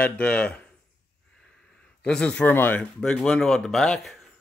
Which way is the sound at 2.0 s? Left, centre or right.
Centre.